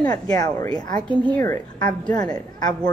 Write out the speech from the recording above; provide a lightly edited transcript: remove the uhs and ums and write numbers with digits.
Peanut gallery, I can hear it. I've done it. I've worked.